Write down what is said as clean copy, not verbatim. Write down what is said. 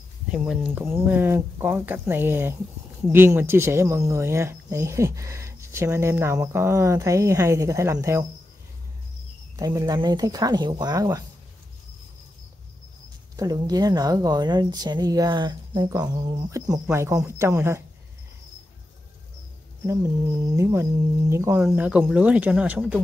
Thì mình cũng có cách này riêng mình chia sẻ với mọi người nha, để xem anh em nào mà có thấy hay thì có thể làm theo. Tại mình làm đây thấy khá là hiệu quả các bạn. Cái lượng dế nó nở rồi nó sẽ đi ra, nó còn ít một vài con phía trong rồi thôi. Nó mình nếu mà những con nở cùng lứa thì cho nó sống chung.